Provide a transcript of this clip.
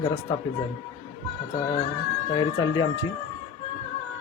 घरात स्थापित झाली. आता तयारी चालली आमची.